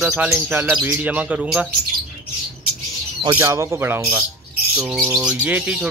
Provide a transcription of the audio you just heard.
साल इंशाल्लाह ब्रीड जमा करूँगा और जावा को बढ़ाऊँगा। तो ये थी।